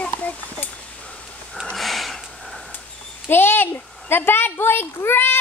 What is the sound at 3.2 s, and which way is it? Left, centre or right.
A woman's voice, left.